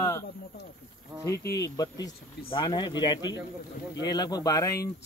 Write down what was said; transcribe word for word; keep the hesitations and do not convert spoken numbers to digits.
Three T बत्तीस धान है वैरायटी, ये लगभग बारह इंच।